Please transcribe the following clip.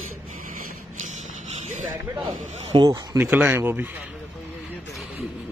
वो निकला है वो भी।